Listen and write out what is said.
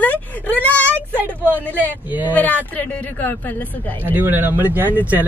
Relax ആയിട്ട് പോകുന്നില്ലേ? ഇപ്പൊ രാത്രി ഒരു കുഴപ്പമില്ല, സുഖമായിട്ട്. അടിപൊളിയാണ്. നമ്മൾ ഞാൻ ചില